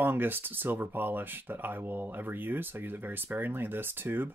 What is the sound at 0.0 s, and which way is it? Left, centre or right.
Speech, right.